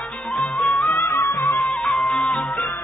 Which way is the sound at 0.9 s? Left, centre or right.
Left.